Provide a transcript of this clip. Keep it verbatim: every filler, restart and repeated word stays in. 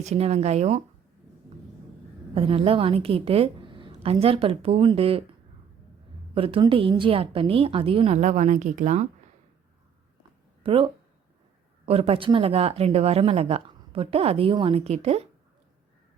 சின்ன வெங்காயம் அது நல்லா வணக்கிட்டு அஞ்சாறு பல் பூண்டு, ஒரு துண்டு இஞ்சி ஆட் பண்ணி அதையும் நல்லா வணக்கிக்கலாம். அப்புறம் ஒரு பச்சை மிளகா, ரெண்டு வரமிளகா போட்டு அதையும் வணக்கிட்டு.